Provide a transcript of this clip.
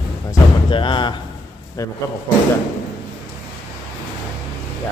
Rồi xong mình sẽ đây một lớp bột khô cho.